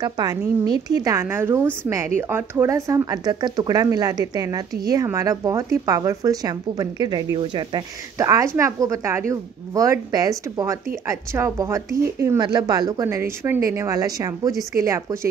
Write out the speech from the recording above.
का पानी, मेथी दाना, रोज़मेरी और थोड़ा सा हम अदरक का टुकड़ा मिला देते हैं ना, तो ये हमारा बहुत ही पावरफुल शैम्पू बनके रेडी हो जाता है। तो आज मैं आपको बता रही हूँ वर्ल्ड बेस्ट, बहुत ही अच्छा और बहुत ही मतलब बालों को नरिशमेंट देने वाला शैम्पू, जिसके लिए आपको चाहिए।